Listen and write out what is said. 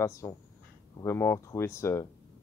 Pour vraiment retrouver ce,